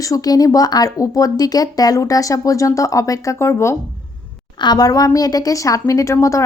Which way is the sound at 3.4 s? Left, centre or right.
Left.